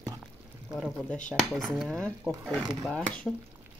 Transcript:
Agora eu vou deixar cozinhar com fogo baixo.